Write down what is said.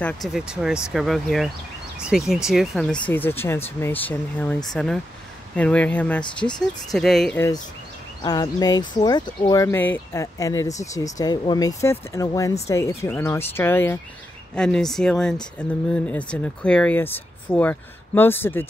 Dr. Victoria Scerbo here, speaking to you from the Seeds of Transformation Healing Center in Wareham, Massachusetts. Today is May 4th, and it is a Tuesday, or May 5th and a Wednesday if you're in Australia and New Zealand, and the moon is in Aquarius for most of the